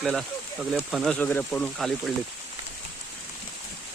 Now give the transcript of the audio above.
आपल्याला सगळे फणस वगैरे पडून खाली पडलेत.